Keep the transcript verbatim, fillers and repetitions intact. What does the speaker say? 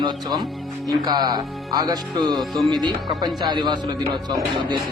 దినోత్సవం, ఇంకా ఆగస్టు తొమ్మిది ప్రపంచ ఆదివాసుల దినోత్సవం ఉద్దేశించి.